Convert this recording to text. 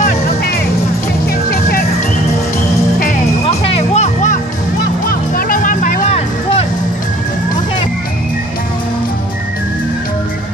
Okay, shake, shake, shake, shake. Okay, walk, walk, walk, walk. Follow one by one. Good. Okay.